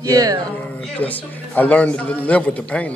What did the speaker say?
Yeah. Just I learned to live with the pain.